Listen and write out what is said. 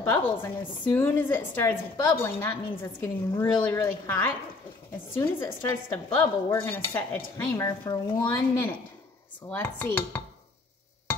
Bubbles, and as soon as it starts bubbling, that means it's getting really, really hot. As soon as it starts to bubble, we're gonna set a timer for 1 minute. So let's see.